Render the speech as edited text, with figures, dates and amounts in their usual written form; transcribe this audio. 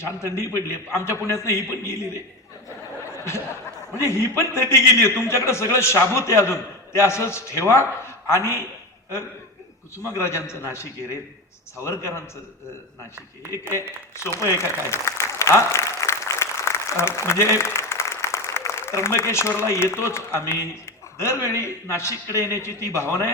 छान थंडी पडली. आमच्या पुण्यातनं ही पण गेली रे, म्हणजे ही पण थंडी गेली आहे. तुमच्याकडे सगळं शाबूत आहे अजून, ते असंच ठेवा. आणि कुसुमाग्रजांचं नाशिक आहे रे, सावरकरांचं नाशिक आहे. हे काय सोपं आहे का काय? हा, म्हणजे त्र्यंबकेश्वरला येतोच आम्ही दरवेळी, नाशिककडे येण्याची ती भावना आहे.